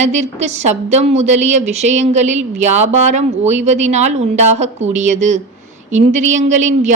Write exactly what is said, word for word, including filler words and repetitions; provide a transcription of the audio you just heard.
மனதிற்குச் சப்தம் முதலிய விஷயங்களில் வியாபாரம் ஓய்வதினால் உண்டாகக் கூடியது. இந்திரியங்களின்.